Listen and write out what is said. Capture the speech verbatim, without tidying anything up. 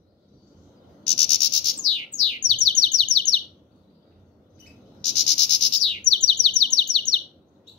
(no speech)